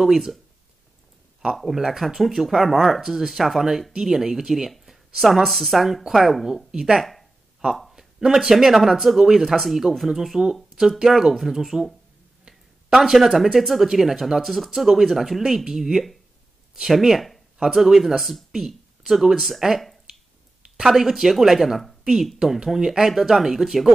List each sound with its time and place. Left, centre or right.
0.0 s speech: centre
1.5 s speech: centre
6.7 s speech: centre
7.0 s a sound: centre
7.9 s speech: centre
17.6 s speech: centre
19.6 s speech: centre
20.8 s speech: centre